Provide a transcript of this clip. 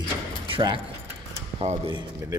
Track how they manipulate.